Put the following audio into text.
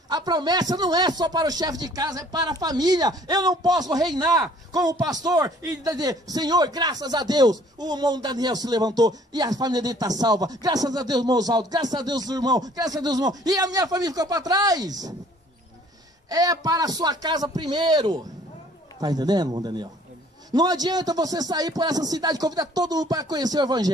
A promessa não é só para o chefe de casa, é para a família. Eu não posso reinar como pastor e dizer: Senhor, graças a Deus, o irmão Daniel se levantou e a família dele está salva. Graças a Deus, irmão Oswaldo, graças a Deus, irmão, graças a Deus, irmão. E a minha família ficou para trás. É para a sua casa primeiro. Está entendendo, irmão Daniel? Não adianta você sair por essa cidade e convidar todo mundo para conhecer o Evangelho.